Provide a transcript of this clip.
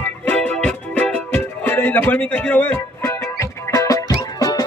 A ver ahí la palmita quiero ver.